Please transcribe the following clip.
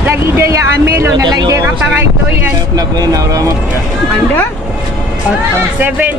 Lagid aya a melon, na lagid aya kapakaito iyan. Anda? Oto, 70.